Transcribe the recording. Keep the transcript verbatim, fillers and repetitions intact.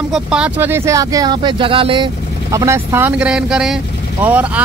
को पाँच बजे से आके यहाँ पे जगह ले, अपना स्थान ग्रहण करें और।